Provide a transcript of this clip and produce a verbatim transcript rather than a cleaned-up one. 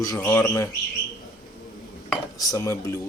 Дуже гарне саме блюдо.